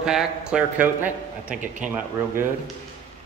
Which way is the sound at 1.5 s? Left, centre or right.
Right.